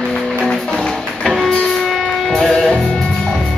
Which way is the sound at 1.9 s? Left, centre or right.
Centre.